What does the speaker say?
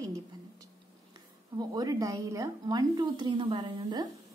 Independent. അപ്പോൾ ഒരു ഡൈയിൽ 1 2 3 എന്ന് പറയുന്നത്.